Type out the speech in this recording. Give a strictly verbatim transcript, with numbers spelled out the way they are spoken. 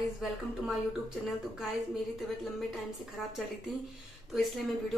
Welcome to my YouTube channel. तो guys, मेरी तबीयत लंबे टाइम से ख़राब चल रही थी, तो इसलिए मैं वीडियो।